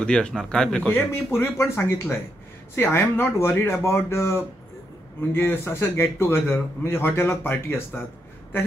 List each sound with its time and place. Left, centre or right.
0.0 s speech: centre
0.9 s a man's voice: left